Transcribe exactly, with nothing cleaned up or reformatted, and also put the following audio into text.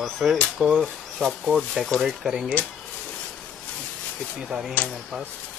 और फिर इसको शॉप को डेकोरेट करेंगे। कितनी सारी हैं मेरे पास।